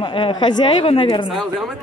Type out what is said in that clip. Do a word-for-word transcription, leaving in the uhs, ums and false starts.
Э, хозяева, наверное.